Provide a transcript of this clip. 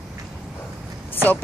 So.